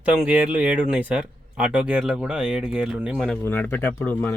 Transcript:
మొత్తం గేర్లు 7 ఉన్నాయి సార్. ఆటో గేర్లు కూడా 7 గేర్లు ఉన్నాయి. మనకు నడిపేటప్పుడు మన